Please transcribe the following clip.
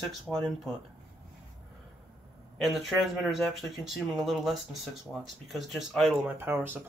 6 watt input. And the transmitter is actually consuming a little less than 6 watts because just idle my power supply.